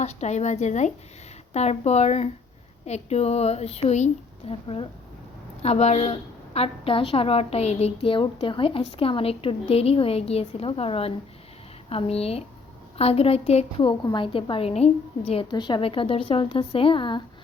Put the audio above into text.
5টায় বাজে যায়। তারপর একটু শুই, তারপর আবার 8টা 8:30 এদিক দিয়ে উঠতে হয়। আজকে আমার একটু দেরি হয়ে গিয়েছিল, কারণ আমি আগ রাইতে একটুও ঘুমাইতে পারিনি, যেহেতু শবে কদর চলতেছে।